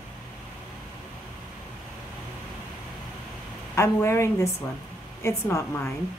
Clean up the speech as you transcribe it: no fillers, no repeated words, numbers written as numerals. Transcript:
I'm wearing this one. It's not mine.